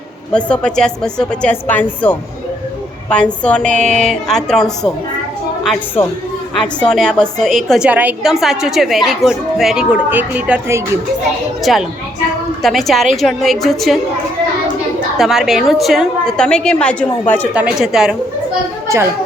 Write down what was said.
250, 250, 500, 500 ને આ 300, 800, 800 ને આ 200, 1000. આ એકદમ સાચું છે. Very good, very good. 1 litre થઈ ગયું. ચાલો, તમે ચારેય જણનું એક જૂથ છે? તમારે બેનું જ છે? તો તમે કેમ બાજુમાં ઊભા છો? તમે જતા રહો. ચાલો.